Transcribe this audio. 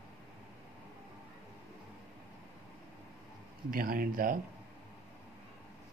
Behind the.